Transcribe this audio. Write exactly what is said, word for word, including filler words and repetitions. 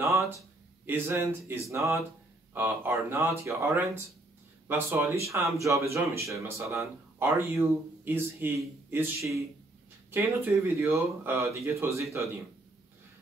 Not, isn't, is not, are not یا aren't و سوالیش هم جابجا می‌شه، مثلا are you, is he, is she، که اینو توی ویدیو دیگه توضیح دادیم.